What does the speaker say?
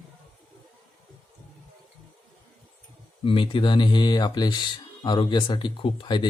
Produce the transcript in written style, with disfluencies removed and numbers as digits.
मेथीदाणे हे आपल्या आरोग्यासाठी खूप फायदे.